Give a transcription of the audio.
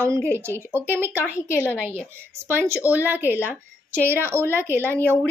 लावून घ्यायची. ओके, मी काही केलं नाही आहे. स्पंज ओला केला, चेहरा ओला केला आणि एवढी.